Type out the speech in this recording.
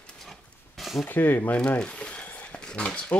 Okay, my knife. And it's